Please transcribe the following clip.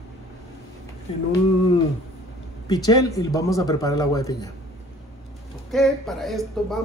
En un pichel y vamos a preparar el agua de piña. Ok, para esto vamos.